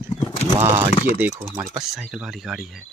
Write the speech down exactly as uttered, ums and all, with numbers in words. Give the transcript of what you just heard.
वाह, ये देखो हमारे पास साइकिल वाली गाड़ी है।